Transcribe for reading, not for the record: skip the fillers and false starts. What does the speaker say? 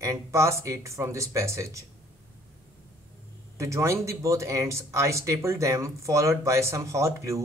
and pass it from this passage. To join the both ends, I stapled them followed by some hot glue.